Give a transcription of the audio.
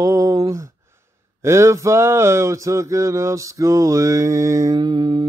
If I took enough schooling.